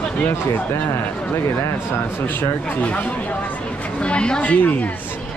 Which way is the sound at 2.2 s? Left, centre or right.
Left.